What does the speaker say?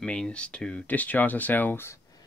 means to discharge the cells.